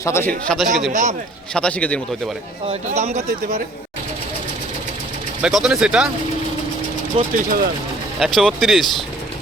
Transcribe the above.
87 কেজির মতো, 87 কেজির মতো হতে পারে। এটার দাম কত হতে পারে? ভাই, কত নিচ্ছে এটা? 32,000। 132।